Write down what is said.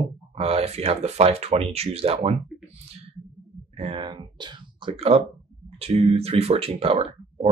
If you have the 520, choose that one. And click up to 314 power.